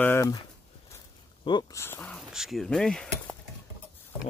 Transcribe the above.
Oops, excuse me.